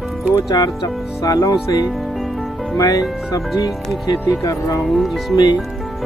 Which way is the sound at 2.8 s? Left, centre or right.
Left.